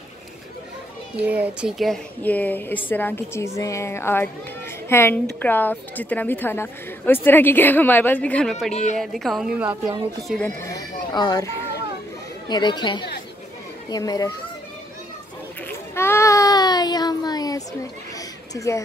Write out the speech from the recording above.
ये है, ठीक है, ये इस तरह की चीज़ें हैं, art hand craft जितना भी था ना उस तरह की कैप हमारे पास भी घर में पड़ी है, दिखाऊंगी मैं आप लोगों को किसी दिन। और ये देखें, ये मेरे ये हम आए हैं इसमें, ठीक है।